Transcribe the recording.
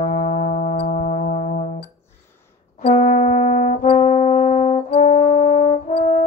(no speech)